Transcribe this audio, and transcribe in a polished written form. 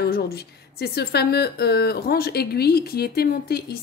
Aujourd'hui. C'est ce fameux range aiguille qui est aimanté ici.